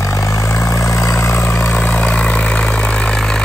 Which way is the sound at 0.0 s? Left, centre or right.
Left.